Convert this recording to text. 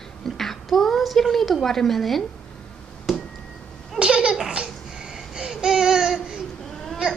And apples? You don't need the watermelon.